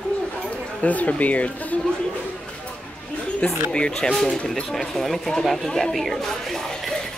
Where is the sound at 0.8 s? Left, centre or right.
Left.